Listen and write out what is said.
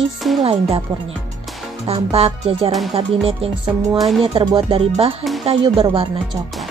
Sisi lain dapurnya tampak jajaran kabinet yang semuanya terbuat dari bahan kayu berwarna coklat.